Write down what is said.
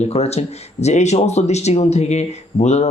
করেছেন যে এই সমস্ত দৃষ্টিকোণ থেকে বোঝা।